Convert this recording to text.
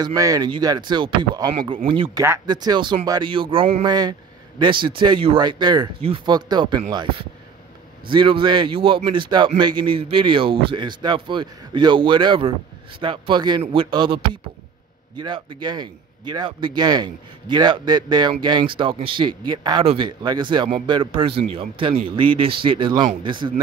Man, and you got to tell people, when you got to tell somebody you're a grown man, that should tell you right there, you fucked up in life. See what I'm saying? You want me to stop making these videos and stop, you know, whatever. Stop fucking with other people. Get out the gang. Get out the gang. Get out that damn gang stalking shit. Get out of it. Like I said, I'm a better person than you. I'm telling you, leave this shit alone. This is not.